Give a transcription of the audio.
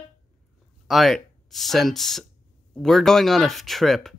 Alright, since we're going on a trip.